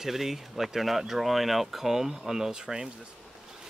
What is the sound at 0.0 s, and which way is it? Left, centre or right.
Speech, centre.